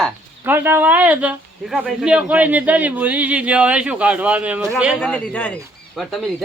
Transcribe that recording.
કટાવા આવ્યો તો લ્યો, કોઈ ની તારી ભૂલી છે. લ્યો, હવે શું કાઢવાનું એમાં કે? પણ તમે લીધા.